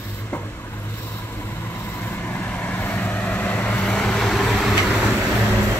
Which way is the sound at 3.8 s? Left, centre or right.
Centre.